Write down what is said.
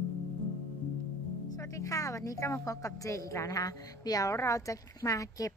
สวัสดีค่ะ วันนี้ก็มาพบกับเจอีกแล้วนะคะ เดี๋ยวเราจะมาเก็บ